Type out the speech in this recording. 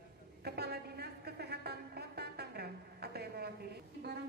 Kepala Dinas Kesehatan Kota Tangerang atau yang mewakili barang.